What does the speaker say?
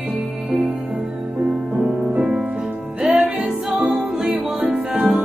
There is only one.